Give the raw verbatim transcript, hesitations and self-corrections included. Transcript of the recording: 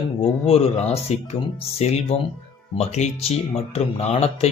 ஒவ்வொரு ராசிக்கும் செல்வம், மகிழ்ச்சி மற்றும் நாணத்தை.